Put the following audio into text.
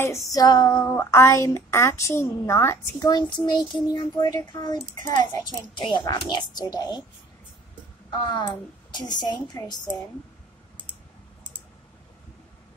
So I'm actually not going to make any on Border Collie because I traded 3 of them yesterday to the same person.